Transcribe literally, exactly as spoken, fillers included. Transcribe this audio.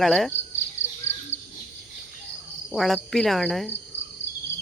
വളപ്പിലാണ്.